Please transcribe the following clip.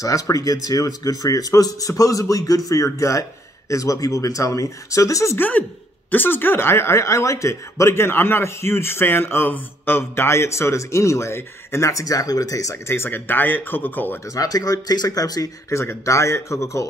So that's pretty good too. It's good for your, supposedly good for your gut is what people have been telling me. So this is good. This is good. I liked it. But again, I'm not a huge fan of diet sodas anyway, and that's exactly what it tastes like. It tastes like a diet Coca-Cola. It does not taste like Pepsi. It tastes like a diet Coca-Cola.